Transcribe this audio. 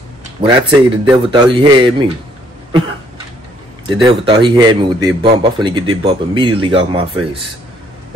When I tell you the devil thought he had me, the devil thought he had me with that bump. I'm finna get that bump immediately off my face.